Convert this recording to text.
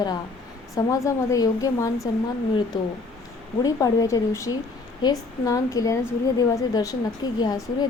करा. समाजामध्ये योग्य मान सन्मान मिळतो. गुढीपाडव्याच्या दिवशी हे स्नान केल्याने सूर्यदेवाचे दर्शन नक्की घ्या. सूर्य.